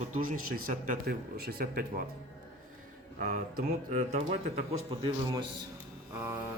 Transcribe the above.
Потужність 65 Вт. Тому давайте також подивимось.